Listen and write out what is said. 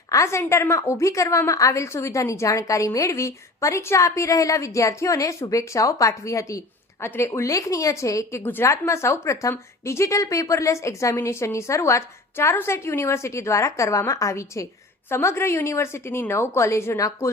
આ સેન્ટરમાં ઊભી કરવામાં આવેલ સુવિધાની જાણકારી મેળવી પરીક્ષા આપી રહેલા વિદ્યાર્થીઓને શુભેચ્છાઓ પાઠવી હતી. અત્રે ઉલ્લેખનીય છે કે ગુજરાતમાં સૌપ્રથમ ડિજિટલ પેપરલેસ એક્ઝામિનેશનની શરૂઆત ચારુસેટ યુનિવર્સિટી દ્વારા કરવામાં આવી છે. સમગ્ર યુનિવર્સિટીની નવ કોલેજોના કુલ